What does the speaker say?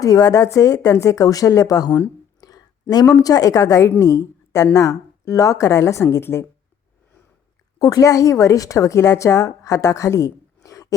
विवादाचे त्यांचे कौशल्य पाहून नेममच्या एका गाईडनी त्यांना लॉ करायला सांगितले. कुठल्याही वरिष्ठ वकिलाच्या हाताखाली.